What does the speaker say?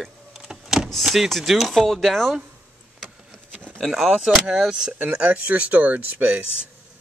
Seats do fold down and also has an extra storage space.